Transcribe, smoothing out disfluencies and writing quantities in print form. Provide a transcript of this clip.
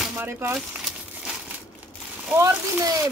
हमारे पास और भी नए।